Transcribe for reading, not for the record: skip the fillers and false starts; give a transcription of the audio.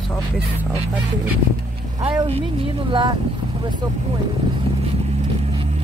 Só o pessoal, cadê? Aí os meninos lá, conversou com eles.